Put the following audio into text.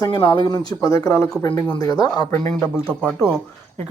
4 నుంచి 10 ఎకరాలకు పెండింగ్ ఉంది కదా, ఆ పెండింగ్ డబ్బులతో పాటు.